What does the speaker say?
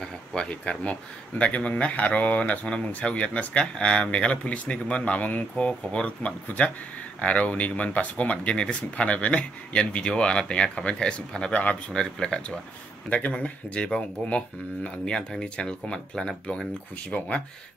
Ua hacker mo. Indakemingna aro na·songna mingsa uiatna sika, Meghalaya Police-ni gimin mamingko kobor man·kuja. Aro uni gimin basako man·gen ine sing·panabene. Ian video aganatenga, comment ka·e sing·panabe, anga bisongna reply ka·jawa. Indakemingna jeba ong·bo mo, angni an·tangni channel-ko man·pilana bilongen kusiba ong·a.